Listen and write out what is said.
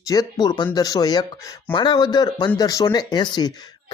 Jetpur 1501, Manavadar 1580.